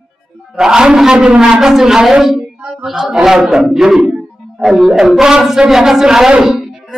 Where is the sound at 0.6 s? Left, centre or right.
Centre.